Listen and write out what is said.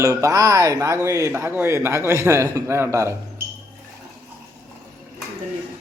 Bye నాకు పోయి నాకు పోయి నాకు పోయి అంటూనే ఉంటారు.